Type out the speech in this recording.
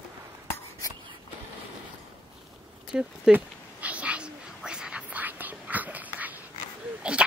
2, 3. Hey guys, we're gonna find a mountain lion.